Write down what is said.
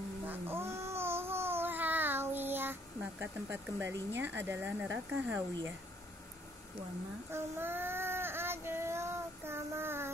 Fa ummuhu hawiyah. Maka tempat kembalinya adalah neraka Hawiyah. Wa ma adraka ma.